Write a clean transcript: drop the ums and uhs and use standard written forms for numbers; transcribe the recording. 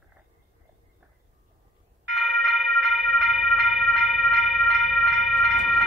(no speech)